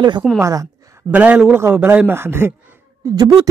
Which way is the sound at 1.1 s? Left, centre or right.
Centre.